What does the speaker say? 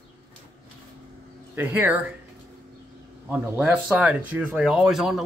To here, on the left side, it's usually always on the